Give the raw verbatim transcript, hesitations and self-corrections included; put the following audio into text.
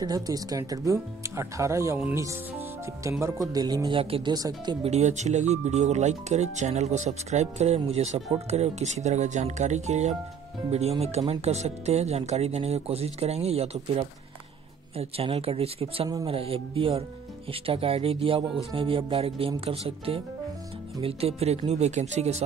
है तो इसका इंटरव्यू अठारह या उन्नीस सितंबर को दिल्ली में जाके दे सकते हैं। वीडियो अच्छी लगी वीडियो को लाइक करें, चैनल को सब्सक्राइब करें, मुझे सपोर्ट करें और किसी तरह का जानकारी के लिए आप वीडियो में कमेंट कर सकते हैं, जानकारी देने की कोशिश करेंगे। या तो फिर आप मेरे चैनल का डिस्क्रिप्शन में मेरा एफ बी और इंस्टा का आईडी दिया हुआ, उसमें भी आप direct D M कर सकते हैं। मिलते हैं फिर एक न्यू वैकेंसी के साथ।